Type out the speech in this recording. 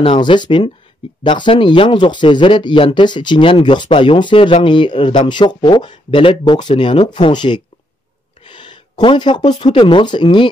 ནང་ཟེརས་པིན། དག་སན་ཡང་ཟོག་སེ་ཟེར་རེད་ཡན་ཏེས་ཅི་ཉན་མགྱོགས་པ་ཡོངས་སེ་རང་ངི་གདམ་ཤོག་པོ་བེ་ལེཊ་བོགས་སི་ནང་ནུག་ཕོངས་ཤིག། ཁོང་ངི་ཕྱག་པོས་ཐུ་ཏེ་མོལས་ངི་